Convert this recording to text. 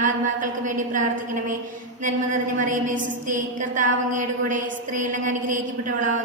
ആത്മാക്കൾക്ക് വേണ്ടി പ്രാർത്ഥിക്കണമേ. നന്മ നിറഞ്ഞ മറിയമേ സുസ്തി, കർത്താവ് അങ്ങയുടെ കൂടെ സ്ത്രീകൾ അങ്ങ് അനുഗ്രഹിക്കപ്പെട്ടവളാവുന്നു.